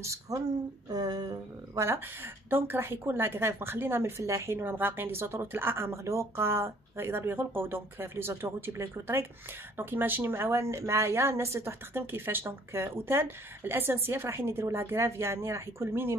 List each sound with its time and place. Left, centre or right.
0.0 s speech: right
0.8 s a sound: right
1.8 s a woman's voice: right
4.2 s speech: right
4.6 s a woman's voice: right